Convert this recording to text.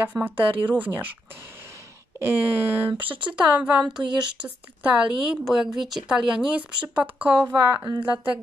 W materii również. Przeczytam Wam tu jeszcze z talii, bo jak wiecie, talia nie jest przypadkowa, dlatego.